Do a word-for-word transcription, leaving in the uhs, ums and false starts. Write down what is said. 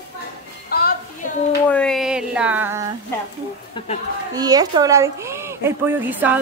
Huela. Y esto, Gladys, el pollo guisado.